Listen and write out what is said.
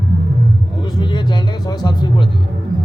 পুরুষ মিউজিকের চ্যানেলটাকে সবাই সাবস্ক্রাইব করে দেবে।